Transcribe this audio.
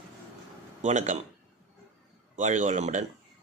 வணக்கம், வாழ்க வளமுடன்.